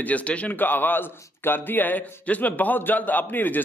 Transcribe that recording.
Registration का आगाज कर दिया है, जिसमें बहुत जल्द अपनी।